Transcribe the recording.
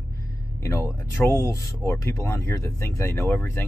You know, trolls or people on here that think they know everything.